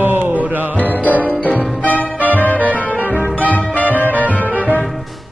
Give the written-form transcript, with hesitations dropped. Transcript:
Vara.